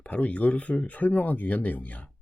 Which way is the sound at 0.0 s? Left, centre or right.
Left.